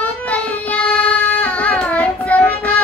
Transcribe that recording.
कल्याण, सबका।